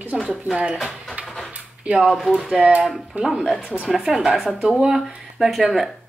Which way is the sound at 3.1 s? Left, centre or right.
Right.